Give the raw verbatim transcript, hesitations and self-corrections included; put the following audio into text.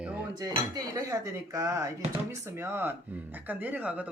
요 이제 일 대일을 해야 되니까 이게 좀 있으면 음. 약간 내려가거든.